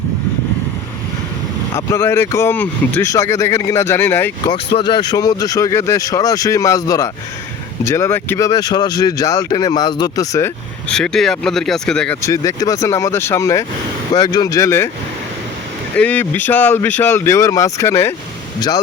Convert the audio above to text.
আপনারা এরকম দৃশ্য আগে দেখেন কিনা জানি নাই। কক্সবাজার সমুদ্র সৈকতে সরাসরি মাছ ধরা, জেলেরা কিভাবে সরাসরি জাল টেনে মাছ ধরতেছে সেটি আপনাদেরকে আজকে দেখাচ্ছি। দেখতে পাচ্ছেন আমাদের সামনে কয়েকজন জেলে এই বিশাল বিশাল ঢেউয়ের মাঝখানে জাল।